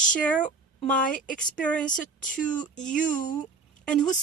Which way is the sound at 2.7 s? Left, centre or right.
Left.